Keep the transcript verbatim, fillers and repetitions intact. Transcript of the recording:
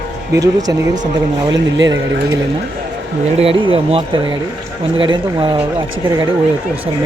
ಬೀರೂರು, ಚನ್ನಗಿರಿ, ಸಂತೆಬೆನ್ನೂರು ಅವಲ್ಲಿಂದ ಇಲ್ಲೇ ಇದೆ ಗಾಡಿ, ಹೋಗಿಲ್ಲ ಇನ್ನು. ಎರಡು ಗಾಡಿ ಈಗ ಮೂವ್ ಆಗ್ತಾಯಿದೆ ಗಾಡಿ. ಒಂದು ಗಾಡಿ ಅಂತೂ ಅರಸೀಕೆರೆ ಗಾಡಿ, ಸಾರಿ.